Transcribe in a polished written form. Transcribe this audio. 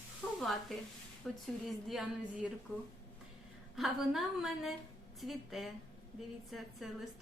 Ховати оцю різдвяну зірку. А вона в мене цвіте. Дивіться, це лист.